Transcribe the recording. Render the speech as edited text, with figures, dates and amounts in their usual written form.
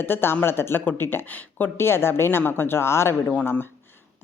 எடுத்து தாம்பழத்தட்டில் கொட்டிட்டேன். கொட்டி அதை அப்படியே நம்ம கொஞ்சம் ஆற விடுவோம். நம்ம.